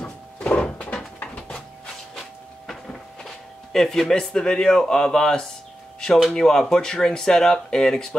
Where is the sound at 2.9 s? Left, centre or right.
Centre.